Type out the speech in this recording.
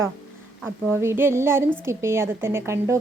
അപ്പോൾ വീഡിയോ എല്ലാവരും സ്കിപ്പ് ചെയ്യാതെ തന്നെ കണ്ടു.